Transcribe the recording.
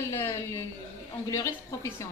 Ongleuriste professionnel.